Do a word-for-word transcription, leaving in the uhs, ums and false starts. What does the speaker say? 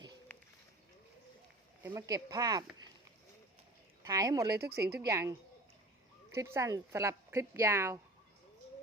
เดี๋ยวมาเก็บภาพ ถ่ายให้หมดเลยทุกสิ่งทุกอย่าง คลิปสั้นสลับคลิปยาว